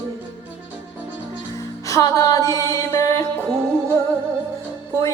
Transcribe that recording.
하나님을 구워.